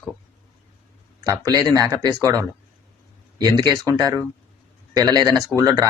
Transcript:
తప్పులేదు మేకప్ వేసుకోవడంలో. ఎందుకు వేసుకుంటారు? పిల్లలు ఏదైనా స్కూల్లో.